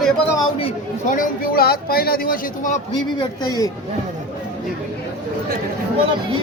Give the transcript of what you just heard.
हे बघा माऊली, सोन्याहून पिवळा. आज पहिला दिवस आहे, तुम्हाला फ्री बी भेटतंय. तुम्हाला फ्री.